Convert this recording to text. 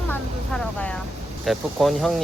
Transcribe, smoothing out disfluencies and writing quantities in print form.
만두 사러 가요. 데프콘 형님.